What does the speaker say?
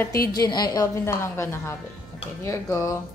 Tijin ay Elvin na lang gonna have it. Okay, here you go.